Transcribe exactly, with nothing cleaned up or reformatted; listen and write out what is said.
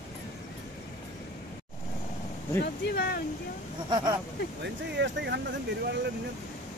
सब्जी भए हुन्थ्यो। हुन्छ, यस्तै खान छन् भेरीवालाले।